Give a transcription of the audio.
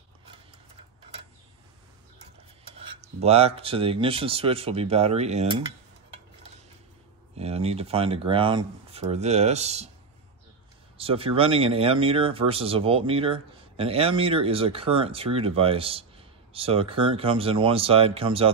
Black to the ignition switch will be battery in. And I need to find a ground for this. So if you're running an ammeter versus a voltmeter, an ammeter is a current through device. So a current comes in one side, comes out